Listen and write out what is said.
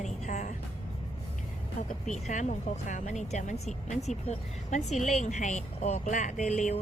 นี่ทา เอากะปิทาหม่องขาวๆมานี่จ้ะมันสิเร่งให้ออกรากได้เร็ว